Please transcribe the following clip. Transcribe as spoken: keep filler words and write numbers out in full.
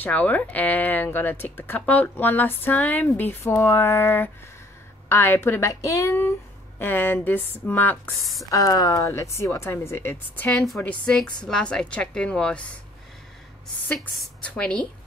Shower and gonna take the cup out one last time before I put it back in. And this marks, uh, let's see, what time is it? It's ten forty-six. Last I checked in was six twenty.